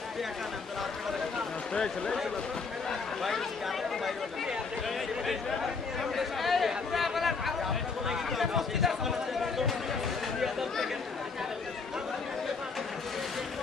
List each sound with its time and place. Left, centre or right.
1.7 s speech: centre
5.2 s chatter: centre
6.0 s a sound: centre